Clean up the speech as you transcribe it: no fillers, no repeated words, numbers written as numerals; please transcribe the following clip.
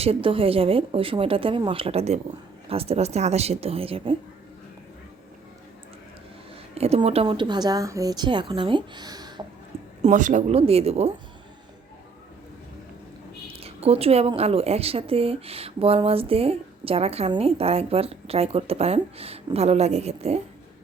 সেদ্ধ হয়ে যাবে ওই সময়টাতে আমি মশলাটা দেব। ভাজতে ভাজতে আধা সেদ্ধ হয়ে যাবে। এ তো মোটামুটি ভাজা হয়েছে। এখন আমি মশলাগুলো দিয়ে দেব। কচু এবং আলু একসাথে বোয়াল মাছ দিয়ে যারা খাননি তারা একবার ট্রাই করতে পারেন, ভালো লাগে খেতে।